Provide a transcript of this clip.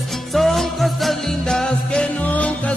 Son cosas lindas que nunca.